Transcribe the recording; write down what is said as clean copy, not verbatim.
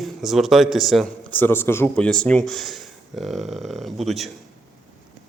Звертайтеся, все розкажу, поясню. Будуть.